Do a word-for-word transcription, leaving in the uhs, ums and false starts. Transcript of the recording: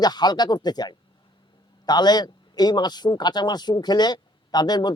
হালকা করতে চায়, তাহলে এই মাশরুম, কাঁচা মাশরুম খেলে তাদের মধ্যে।